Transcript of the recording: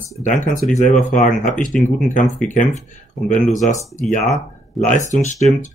Dann kannst du dich selber fragen, habe ich den guten Kampf gekämpft? Und wenn du sagst, ja, Leistung stimmt,